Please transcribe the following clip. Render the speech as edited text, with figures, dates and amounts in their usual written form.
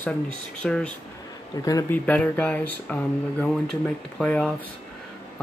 76ers. They're going to be better, guys. They're going to make the playoffs.